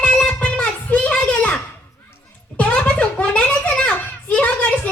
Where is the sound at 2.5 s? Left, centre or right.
Centre.